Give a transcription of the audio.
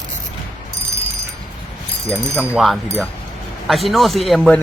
เสียงนี่กังวานทีเดียว อาชิโน CM เบอร์